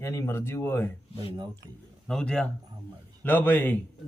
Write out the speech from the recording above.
એની મરજી હોય. ભાઈ, 9 થઈ ગયો. 9 થયા. હા મારી. લો ભાઈ.